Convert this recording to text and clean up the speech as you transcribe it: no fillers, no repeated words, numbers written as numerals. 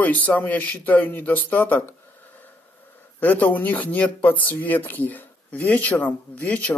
И самый, я считаю, недостаток, это у них нет подсветки. Вечером.